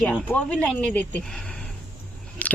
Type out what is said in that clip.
वो भी लाइन नहीं देते।